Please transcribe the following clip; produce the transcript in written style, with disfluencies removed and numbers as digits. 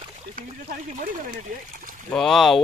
চিংড়িটা ছাড়িছি মরি যাবে না দিয়ে। বাহ।